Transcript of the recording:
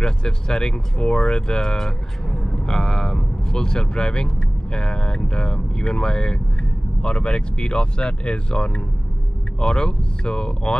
Aggressive setting for the full self-driving, and even my automatic speed offset is on auto, so on.